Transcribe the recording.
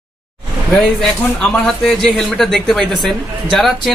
guys, এখন আমার হাতে যে হেলমেটটা দেখতে পাইতেছেন, যারা